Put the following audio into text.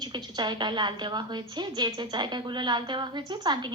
কিছু কিছু জায়গায় লাল দেওয়া হয়েছে। যে যে জায়গাগুলো লাল দেওয়া হয়েছে চান্টিং।